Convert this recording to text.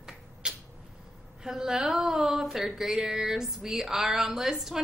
Hello, third graders. We are on list